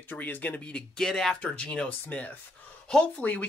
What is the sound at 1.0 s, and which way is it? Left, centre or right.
Speech, centre.